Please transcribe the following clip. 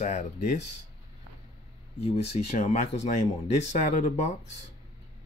Side of this, you will see Shawn Michaels' name on this side of the box.